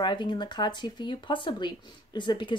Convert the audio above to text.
Arriving in the cards here for you? Possibly. Is it because